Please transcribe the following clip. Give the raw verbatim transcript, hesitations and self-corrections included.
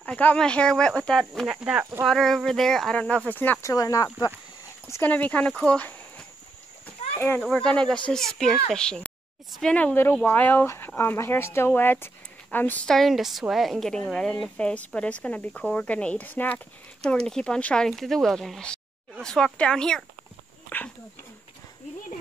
I got my hair wet with that that water over there. I don't know if it's natural or not, but it's gonna be kind of cool. And we're gonna go see spearfishing. It's been a little while. Um, my hair's still wet. I'm starting to sweat and getting red in the face, but it's gonna be cool. We're gonna eat a snack, and we're gonna keep on trotting through the wilderness. Let's walk down here.